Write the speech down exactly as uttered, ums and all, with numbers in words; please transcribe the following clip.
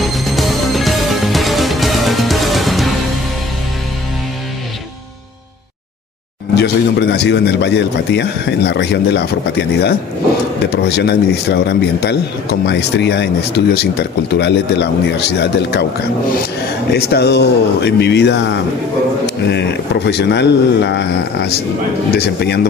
Yo soy un hombre nacido en el Valle del Patía, en la región de la Afropatianidad, de profesión administrador ambiental, con maestría en estudios interculturales de la Universidad del Cauca. He estado en mi vida eh, profesional a, a, desempeñando